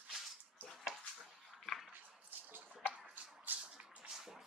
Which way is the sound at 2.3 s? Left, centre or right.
Right.